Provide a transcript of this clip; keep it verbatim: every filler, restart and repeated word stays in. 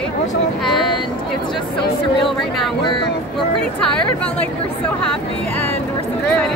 And it's just so surreal right now. We're we're pretty tired, but like we're so happy and we're so excited.